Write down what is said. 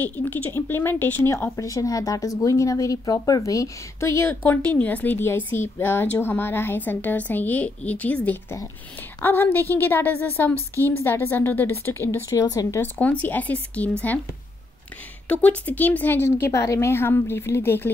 इनकी जो इम्प्लीमेंटेशन या ऑपरेशन है that is going in a very proper way. तो ये कॉन्टीन्यूसली DIC जो हमारा है सेंटर्स हैं ये चीज़ देखता है। अब हम देखेंगे that is some schemes that is under the district industrial centres, कौन सी ऐसी स्कीम्स हैं। तो कुछ स्कीम्स हैं जिनके बारे में हम ब्रीफली देख।